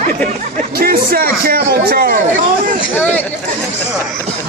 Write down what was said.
Kiss that camel toe. All right, you're finished.